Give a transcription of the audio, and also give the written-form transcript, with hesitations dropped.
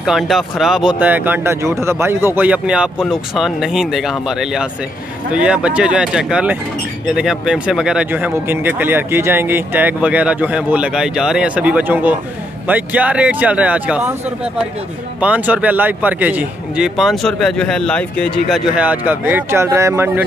कांटा ख़राब होता है, कांटा झूठ होता है भाई, तो कोई अपने आप को नुकसान नहीं देगा हमारे लिहाज से। तो ये बच्चे जो हैं चेक कर लें, ये देखें पेमसे वगैरह जो हैं वो गिन के क्लियर की जाएंगी, टैग वगैरह जो हैं वो लगाए जा रहे हैं सभी बच्चों को। भाई क्या रेट चल रहा है आज का? 500 रुपये पर केजी। 500 रुपया लाइव पर केजी। जी 500 रुपया जो है लाइव केजी का जो है आज का वेट चल रहा है। मंडी।